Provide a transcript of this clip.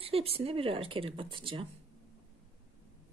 Hepsine birer kere batacağım.